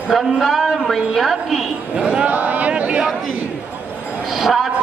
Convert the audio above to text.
गंगा मैया की।